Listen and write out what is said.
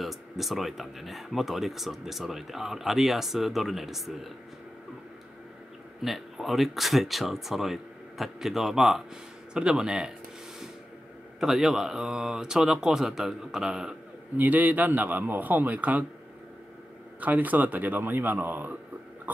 で揃えたんでね、元オリックスで揃えて、アリアス・ドルネルス、ね、オリックスで一応揃えたけど、まあ、それでもね、だから要は、長打コースだったから、二塁ランナーがもうホームに帰りきそうだったけども、今の